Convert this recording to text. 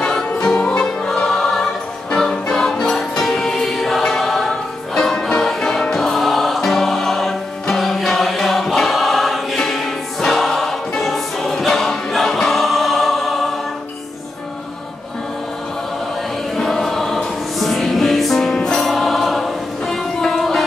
Ang kapatiran, kapayapaan, ang yayamanin sa puso ng lahat. Sinisinta.